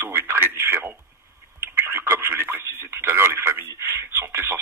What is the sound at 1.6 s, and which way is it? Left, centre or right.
Telephone, right.